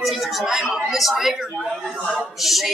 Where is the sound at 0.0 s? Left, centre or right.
Centre.